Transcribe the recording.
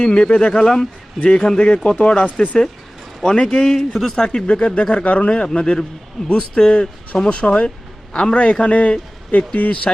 মেপে দেখালাম যে এখান থেকে কত ওয়াট আসতেছে। অনেকেই শুধু সার্কিট ব্রেকার দেখার কারণে আপনাদের বুঝতে সমস্যা হয়। আমরা এখানে একটি